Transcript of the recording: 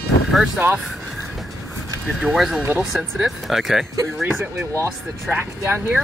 First off, the door is a little sensitive. Okay. We recently lost the track down here.